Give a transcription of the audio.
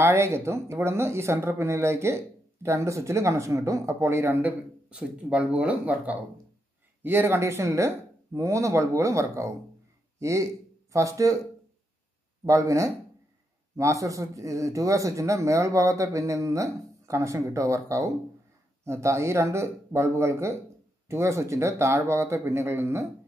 താഴേക്കെത്തും. ഇവിടുന്ന് ഈ സെൻറ്റർ പിന്നിലേക്ക് രണ്ട് സ്വിച്ചിലും കണക്ഷൻ കിട്ടും. അപ്പോൾ ഈ രണ്ട് സ്വിച്ച് ബൾബുകളും വർക്കാവും. ഈ ഒരു കണ്ടീഷനിൽ മൂന്ന് ബൾബുകളും വർക്കാവും. ഈ ഫസ്റ്റ് ബൾബിന് master switch 2 വേ സ്വിച്ചിന്റെ മേൽഭാഗത്തെ പിന്നിൽ നിന്ന് കണക്ഷൻ കിട്ടുക, വർക്കാവും. ഈ രണ്ട് ബൾബുകൾക്ക് 2 വേ സ്വിച്ചിന്റെ താഴ്ഭാഗത്തെ പിന്നുകളിൽ നിന്ന്.